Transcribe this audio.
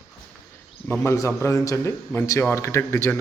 మమ్మల్ని సంప్రదించండి. మంచి ఆర్కిటెక్ట్ డిజైన్.